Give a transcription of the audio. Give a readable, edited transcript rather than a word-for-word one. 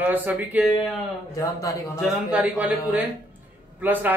सभी के जन्म तारीख होना जन्म तारीख वाले पूरे, प्लस।